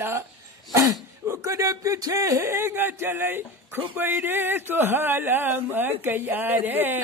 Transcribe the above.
ओकरे पीछे हेंगा चलै खुबै रे सोहाला मकैया रे।